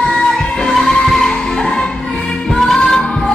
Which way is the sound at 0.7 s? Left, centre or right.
Centre.